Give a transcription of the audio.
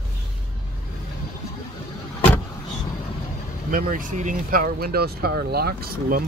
Memory seating, power windows, power locks, lumbar.